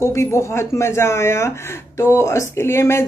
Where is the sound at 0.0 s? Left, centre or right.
Left.